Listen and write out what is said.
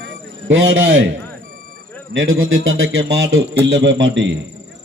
Do or die. Nidagundi ತಂಡಕ್ಕೆ ಮಾಡು ಇಲ್ಲವೇ ಮಾಡಿ.